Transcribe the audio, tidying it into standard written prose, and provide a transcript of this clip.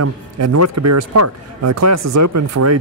At North Cabarrus Park. Class is open for